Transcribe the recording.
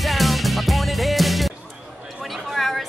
24 hours.